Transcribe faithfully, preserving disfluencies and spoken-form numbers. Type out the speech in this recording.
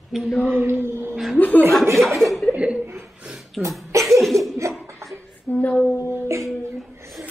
No. No.